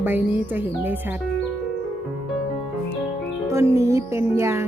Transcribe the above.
ใบนี้จะเห็นได้ชัด ต้นนี้เป็นยาง